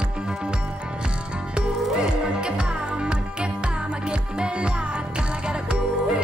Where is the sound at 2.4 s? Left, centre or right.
Right.